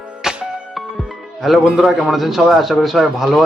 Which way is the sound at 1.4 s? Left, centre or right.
Centre.